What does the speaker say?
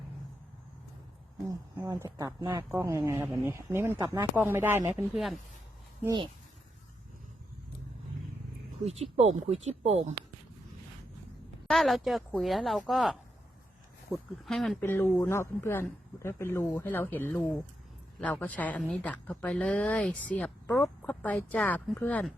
มันจะกลับหน้ากล้องยังไงล่ะแบบนี้อันนี้มันกลับหน้ากล้องไม่ได้ไหมเพื่อนๆ นี่ ขุยชิโป่มขุยชิโป่ม ถ้าเราเจอขุยแล้วเราก็ ขุดให้มันเป็นรูเนาะเพื่อนๆขุดให้เป็นรูให้เราเห็นรู เราก็ใช้อันนี้ดักเข้าไปเลย เสียบปุ๊บเข้าไปจ้าเพื่อนๆ